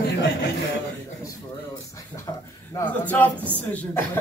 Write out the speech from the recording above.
You know, I mean, that's for real. It's like, nah, It's a tough decision.